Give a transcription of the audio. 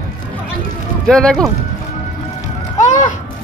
जरा देखो।